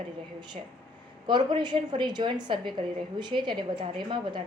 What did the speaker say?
કરી રહ્યું છે. કોર્પોરેશન ફરી જોઈન્ટ સર્વે કરી રહ્યું છે, ત્યારે વધારેમાં વધારે.